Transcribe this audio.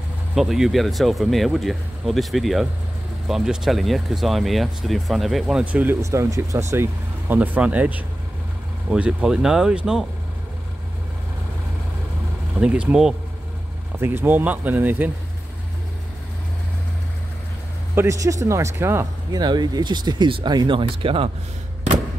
Not that you'd be able to tell from here, would you? Or this video, but I'm just telling you because I'm here, stood in front of it. One or two little stone chips I see on the front edge. Or is it poly? No, it's not. I think it's more muck than anything. But it's just a nice car. You know, it just is a nice car.